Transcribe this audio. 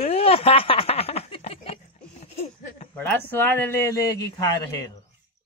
बड़ा स्वाद ले ले के खा रहे हो।